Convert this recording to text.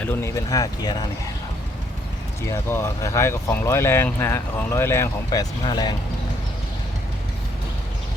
รุ่นนี้เป็น 5 เกียร์นะนี่ เกียร์ก็คล้ายๆกับของ100แรงนะฮะของ100แรงของ85แรง